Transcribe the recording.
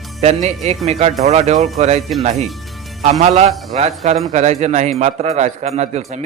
त्यांनी एकमेकात ढवळाढवळ करायची नाही. आम्हाला राजकारण करायचे नाही, मात्र राजकारणातील.